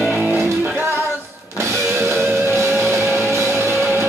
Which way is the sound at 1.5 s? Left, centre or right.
Right.